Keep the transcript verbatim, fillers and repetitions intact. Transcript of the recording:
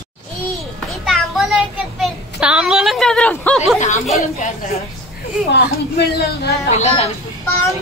ఈ ఈ తాంబూలం ఇక్కడ పెడితే తాంబూలం కాదురా బాబు. తాంబూలం కాదురా, పాము బిళ్ళలు. పిల్లలు. పాము.